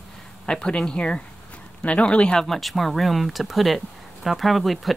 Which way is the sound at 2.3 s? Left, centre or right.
Centre.